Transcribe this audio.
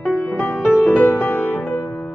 (no speech)